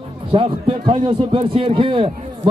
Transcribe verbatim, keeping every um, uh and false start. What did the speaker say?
Жақыпбек қайнысы бір серке.